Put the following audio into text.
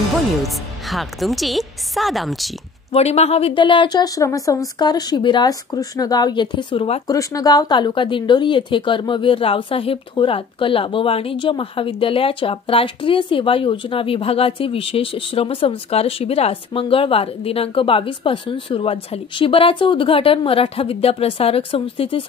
News, हाक तुमची साद आमची. वणी महाविद्यालयाच्या श्रमसंस्कार शिबिरास कृष्णगाव येथे सुरुवात. कृष्णगाव, तालुका दिंडोरी येथे कर्मवीर रावसाहेब थोरात कला व वाणिज्य महाविद्यालयाच्या राष्ट्रीय सेवा योजना विभागाचे विशेष श्रमसंस्कार शिबिरास मंगळवार दिनांक 22 पासून सुरुवात झाली. शिबिराचं उद्घाटन मराठा विद्या प्रसारक संस्थेचे.